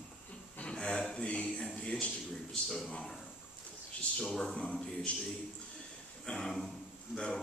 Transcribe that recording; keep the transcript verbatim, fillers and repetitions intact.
Had the M P H degree bestowed on her. She's still working on a P H D. Um, that'll